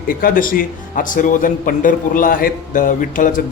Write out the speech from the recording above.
एकादशी. आज सर्वजण पंढरपूरला आहेत, विठ्ठलाचं.